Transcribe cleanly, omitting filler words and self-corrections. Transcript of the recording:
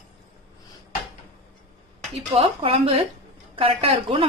இப்போ குழம்பு கரெக்டா இருக்கும்.